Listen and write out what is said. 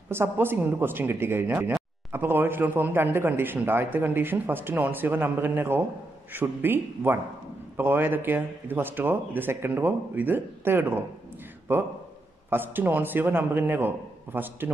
അപ്പോൾ സപ്പോസ് ഇങ്ങനെ ക്വസ്റ്റ്യൻ കിട്ടിക്കഴിഞ്ഞാൽ, അപ്പോൾ raw echelon form രണ്ട് കണ്ടീഷൻ ഉണ്ട്. ആദ്യത്തെ condition, first non zero number in a row should be 1. അപ്പോൾ റോ ഏതൊക്കെയാണ്? ഇത് ഫസ്റ്റ് റോ, ഇത് സെക്കൻഡ് റോ, ഇത് തേർഡ് റോ. അപ്പോൾ first non zero number in a row, first.